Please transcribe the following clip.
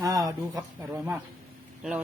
ดูครับ อร่อยมาก เรา